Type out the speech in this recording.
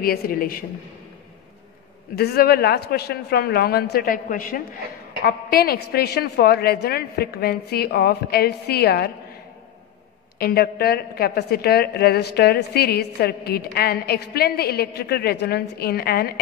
Relation. This is our last question from long answer type question. Obtain expression for resonant frequency of LCR, inductor, capacitor, resistor series circuit and explain the electrical resonance in an